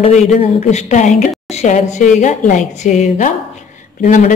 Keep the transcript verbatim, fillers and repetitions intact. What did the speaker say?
Video നിങ്ങൾക്ക് ഇഷ്ടമായെങ്കിൽ share ചെയ്യുക, ലൈക്ക് ചെയ്യുക. പിന്നെ നമ്മുടെ